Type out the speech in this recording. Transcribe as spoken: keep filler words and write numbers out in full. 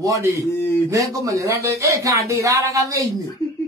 Rĩ, nĩngũmenya na ndĩ ĩ kana ndĩraraga thĩinĩ.